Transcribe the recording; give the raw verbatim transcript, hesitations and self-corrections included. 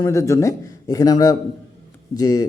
জন্য এখানে আমরা যে।